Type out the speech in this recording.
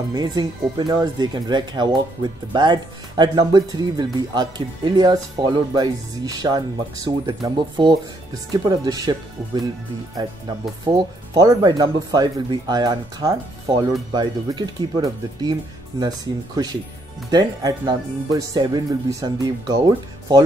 Amazing openers, they can wreak havoc with the bat. At number 3 will be Aqib Ilyas, followed by Zeeshan Maqsood. At number 4, the skipper of the ship will be at number 4, followed by number 5 will be Ayan Khan, followed by the wicketkeeper of the team, Naseem Khushi. Then at number 7 will be Sandeep Gaud, followed